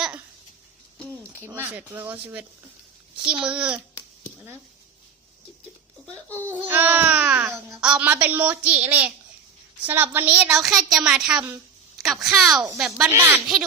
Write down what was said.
เค็มมาก เสร็จแล้วก็สิเวขี้มือ นะ โอ้โห ออกมาเป็นโมจิเลย สำหรับวันนี้เราแค่จะมาทำกับข้าวแบบบ้านๆให้ดู